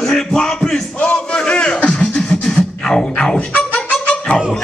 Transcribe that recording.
Hip hop is over here. Ow, ow, ow, ow.